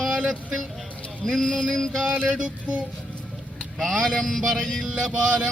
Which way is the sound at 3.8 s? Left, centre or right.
Centre.